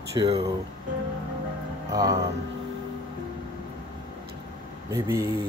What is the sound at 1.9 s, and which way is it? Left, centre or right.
Speech, centre.